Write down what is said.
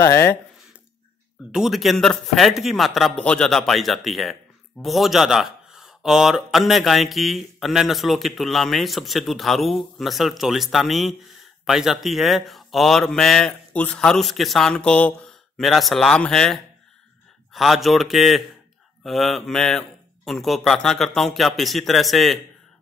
है। दूध के अंदर फैट की मात्रा बहुत ज़्यादा पाई जाती है, बहुत ज़्यादा। और अन्य गाय की, अन्य नस्लों की तुलना में सबसे दुधारू नस्ल चोलिस्तानी पाई जाती है। और मैं हर उस किसान को मेरा सलाम है, हाथ जोड़ के मैं उनको प्रार्थना करता हूं कि आप इसी तरह से।